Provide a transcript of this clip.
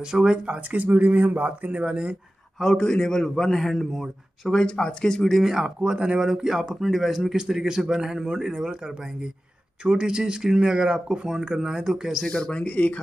So guys, आज के इस वीडियो में हम बात करने वाले हैं how to enable one hand mode. So guys, आज के इस वीडियो में आपको बताने वाला हूँ कि आप अपने डिवाइस में किस तरीके से one hand mode enable कर पाएंगे। छोटी सी स्क्रीन में अगर आपको फ़ोन करना है तो कैसे कर पाएंगे एक।